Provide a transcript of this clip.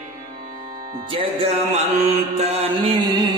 జగమంత.